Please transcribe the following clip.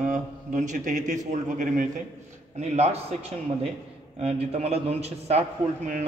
233 volt वगैरे मिळते. आणि लास्ट सेक्शनमध्ये जिथं मला 260 वोल्ट मिळणार.